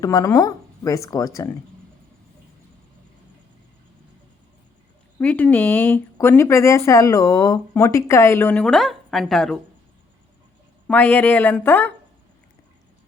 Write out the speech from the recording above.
మనము వేసుకోవచ్చండి. వీటిని కొన్ని ప్రదేశాల్లో మొటిక్కాయలు అని కూడా అంటారు. మా ఏరియాలంతా.